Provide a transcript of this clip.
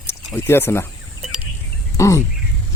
হইতে আছে না।